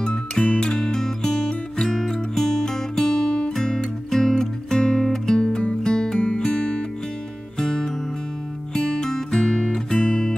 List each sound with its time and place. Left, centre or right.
0.0 s music: centre